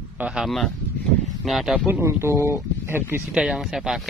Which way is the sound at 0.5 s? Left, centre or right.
Centre.